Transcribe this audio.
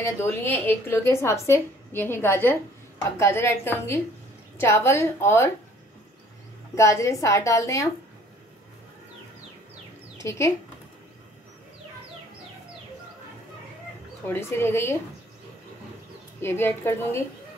मैंने दो लिए 1 किलो के हिसाब से। ये है गाजर। अब गाजर ऐड करूंगी। चावल और गाजरें साथ डाल दें आप, ठीक है। थोड़ी सी रह गई है, ये भी ऐड कर दूंगी।